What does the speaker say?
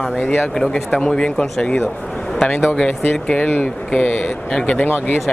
Media creo que está muy bien conseguido. También tengo que decir que el que tengo aquí se